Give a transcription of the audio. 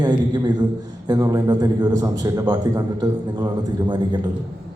ആയിരിക്കും ഇത് എന്നുള്ളതിന്റെ അകത്ത് എനിക്കൊരു സംശയമില്ല. ബാക്കി കണ്ടിട്ട് നിങ്ങളാണ് തീരുമാനിക്കേണ്ടത്.